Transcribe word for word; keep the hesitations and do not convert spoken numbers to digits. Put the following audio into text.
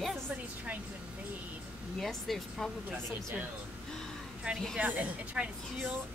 Yes. Somebody's trying to invade. Yes, there's probably some Trying to get sort of down. Trying to get down and, and trying to steal.